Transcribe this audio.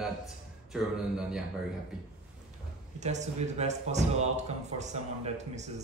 That tournament, and yeah, very happy. It has to be the best possible outcome for someone that misses.